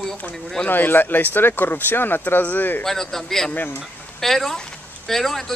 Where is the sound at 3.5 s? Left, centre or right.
Left.